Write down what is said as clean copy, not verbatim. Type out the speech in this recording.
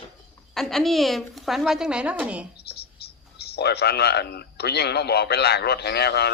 อันนี้ฝันว่าจังไหนเนาะคะนี่ โอ้ยฝันว่าอันผู้หญิงมาบอกไปล้างรถให้แน่พ